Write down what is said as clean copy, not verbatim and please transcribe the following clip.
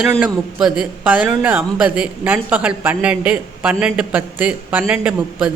11:30, 11:50, நண்பகல் 12, 12:10, 12:30.